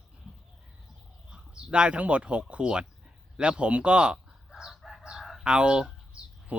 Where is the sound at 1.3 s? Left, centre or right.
Centre.